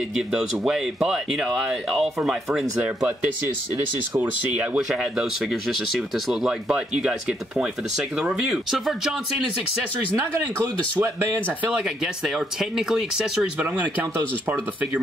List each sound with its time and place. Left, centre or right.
0.3 s speech: centre
4.7 s speech: centre
11.0 s speech: right
12.4 s speech: centre